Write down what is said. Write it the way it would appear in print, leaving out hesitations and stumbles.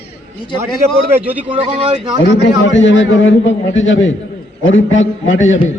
মাটিতে পড়বে যদি কোনো রকম। অরূপ বাগ মাঠে যাবে একবার, অরূপ বাগ মাঠে যাবে, অরূপ বাগ মাঠে যাবে।